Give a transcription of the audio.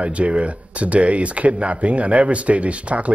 Nigeria today is kidnapping, and every state is tackling.